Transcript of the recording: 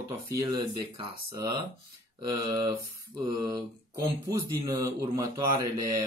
Portofil de casă, compus din următoarele.